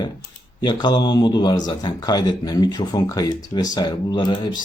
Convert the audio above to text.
Yakalama modu var zaten. Kaydetme, mikrofon kayıt vesaire. Bunları hepsini.